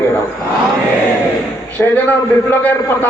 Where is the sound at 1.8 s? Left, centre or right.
Left.